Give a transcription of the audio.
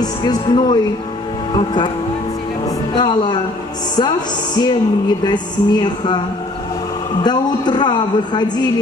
Спиртной, а карателям стало совсем не до смеха. До утра выходили.